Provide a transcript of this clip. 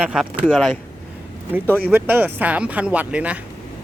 นะครับ คืออะไร มีตัวอินเวอร์เตอร์ 3,000 วัตต์เลยนะ